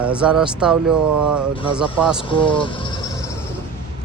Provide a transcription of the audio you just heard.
Зараз ставлю на запаску.